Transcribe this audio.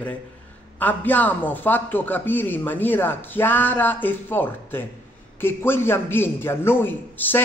Abbiamo fatto capire in maniera chiara e forte che quegli ambienti a noi servono.